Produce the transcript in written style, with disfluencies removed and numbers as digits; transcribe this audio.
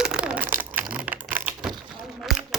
Almaya.